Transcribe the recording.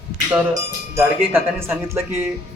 तर गाडगे काकांनी सांगितलं की.